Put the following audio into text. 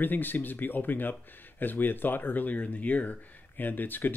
Everything seems to be opening up as we had thought earlier in the year, and it's good.